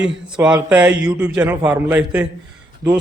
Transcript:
سواگت ہے YouTube channel farm life تے۔